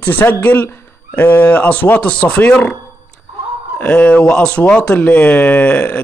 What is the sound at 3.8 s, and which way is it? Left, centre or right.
Speech, left.